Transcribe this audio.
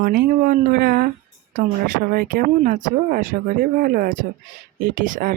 Morning বন্ধুরা, তোমরা সবাই কেমন আছো? আশা করি ভালো আছো। It is R.